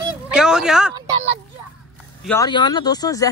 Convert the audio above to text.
क्या हो गया यार? यहाँ ना दोस्तों।